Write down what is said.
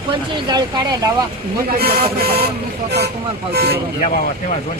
कोणची जाळी काढायला लावा. मी स्वतः तुम्हाला पावती करून या भावात नाही म्हणा.